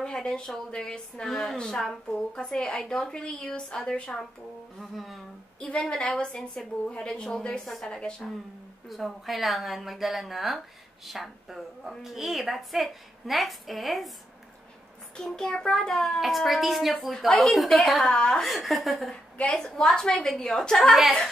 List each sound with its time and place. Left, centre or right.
0.0 s a woman's voice: centre
1.2 s a woman's voice: centre
4.7 s a woman's voice: centre
5.8 s a woman's voice: centre
7.6 s a woman's voice: centre
7.9 s a woman's voice: centre
8.8 s a woman's voice: centre
15.1 s a woman's voice: centre
18.1 s a woman's voice: centre
18.4 s a woman's voice: centre
19.3 s a woman's voice: centre
20.9 s a woman's voice: centre